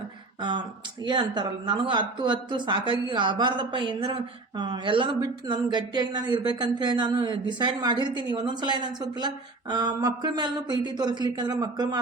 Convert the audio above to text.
ಏನಂತಾರಲ್ಲ, ನನಗೂ ಅತ್ತು ಅತ್ತು ಸಾಕಾಗಿ ಆಗಬಾರ್ದಪ್ಪ, ಏನಾರ ಎಲ್ಲನೂ ಬಿಟ್ಟು ನನ್ನ ಗಟ್ಟಿಯಾಗಿ ನಾನು ಇರ್ಬೇಕಂತೇಳಿ ನಾನು ಡಿಸೈಡ್ ಮಾಡಿರ್ತೀನಿ. ಒಂದೊಂದು ಸಲ ಏನು ಅನ್ಸುತ್ತಲ್ಲ, ಮಕ್ಳ ಮೇಲೂ ಪ್ರೀತಿ ತೋರಿಸ್ಲಿಕ್ಕಂದ್ರೆ ಮಕ್ಳು.